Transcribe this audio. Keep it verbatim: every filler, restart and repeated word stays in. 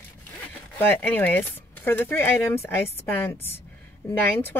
But anyways, for the three items, I spent nine twenty.